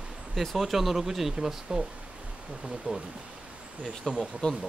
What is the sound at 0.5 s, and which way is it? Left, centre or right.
Speech, centre.